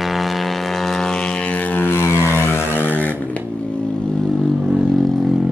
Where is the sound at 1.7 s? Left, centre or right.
Left.